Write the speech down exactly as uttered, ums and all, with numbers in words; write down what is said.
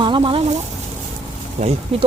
มาแล้วมาแล้วมาแล้ว ไหน มีตัว